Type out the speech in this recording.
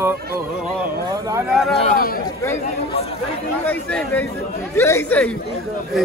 Oh, no. You ain't safe, baby. You ain't safe.